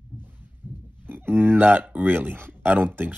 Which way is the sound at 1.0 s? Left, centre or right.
Right.